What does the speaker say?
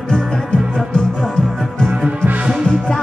누가 들려보고.